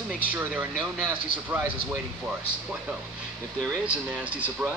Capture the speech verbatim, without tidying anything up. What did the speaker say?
Make sure there are no nasty surprises waiting for us. Well, if there is a nasty surprise.